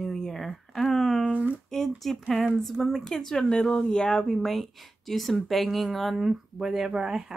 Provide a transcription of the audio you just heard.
New Year? It depends. When the kids were little, yeah, we might do some banging on whatever I